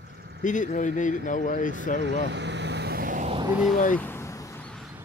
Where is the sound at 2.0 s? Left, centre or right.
Right.